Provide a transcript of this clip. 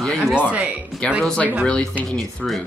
Yeah, you are. Saying. Gabrielle's like really thinking it through.